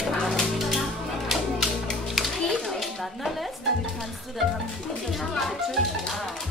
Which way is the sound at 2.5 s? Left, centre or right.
Centre.